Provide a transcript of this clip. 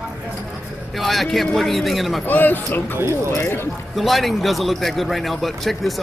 You know, I can't plug anything into my phone. Oh, that's so cool, man. The lighting doesn't look that good right now, but check this out.